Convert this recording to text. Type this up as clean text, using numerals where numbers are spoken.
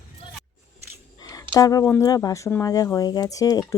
তারপর বন্ধুরা বাসন মাজা হয়ে গেছে, একটু।